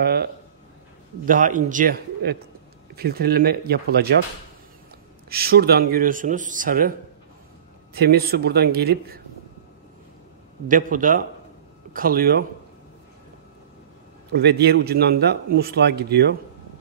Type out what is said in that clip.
Daha ince filtreleme yapılacak. Şuradan görüyorsunuz sarı. Temiz su buradan gelip depoda kalıyor. Ve diğer ucundan da musluğa gidiyor.